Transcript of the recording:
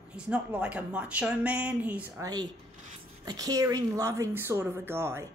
He's not like a macho man. He's a caring, loving sort of a guy.